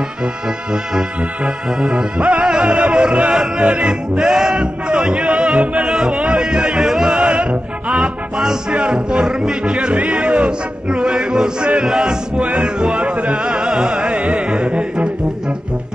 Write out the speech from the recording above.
Para borrarle el intento yo me la voy a llevar a pasear por mis ríos, luego se las vuelvo a traer.